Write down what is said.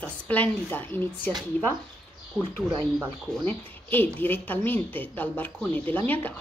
Splendida iniziativa Cultura in Balcone e direttamente dal balcone della mia casa.